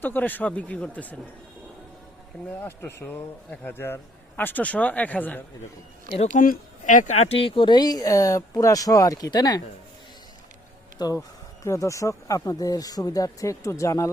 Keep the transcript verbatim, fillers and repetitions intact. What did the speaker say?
কত করে সব বিক্রি করতেছেন? এখানে আটশো, এক হাজার, আটশো, এক হাজার এরকম। এরকম এক আটি করেই আহ, পুরা শ আর কি, তাই না? তো প্রিয় দর্শক, আপনাদের সুবিধার্থে একটু জানালাম।